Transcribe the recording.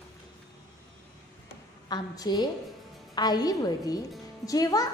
आमचे आई वडील जेव्हा.